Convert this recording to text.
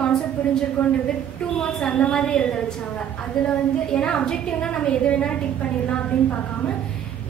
Concept புரிஞ்சிருக்கோன்றது 2 marks அந்த மாதிரி எழுத வச்சாங்க. அதில் வந்து ஏன்னா அப்ஜெக்டிவ்னா நம்ம எது வேணாலும் டிக் பண்ணிடலாம் அப்படின்னு பார்க்காம.